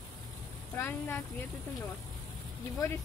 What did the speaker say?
Правильный ответ – это нос. Его